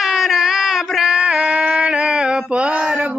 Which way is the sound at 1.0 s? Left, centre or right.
Centre.